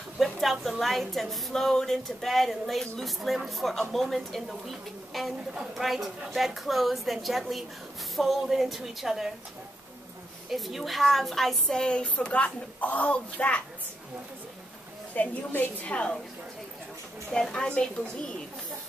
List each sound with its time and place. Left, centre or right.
0.2 s a woman's voice: centre
10.5 s a woman's voice: centre; by 13.6 s left
15.1 s a woman's voice: left
17.3 s a woman's voice: centre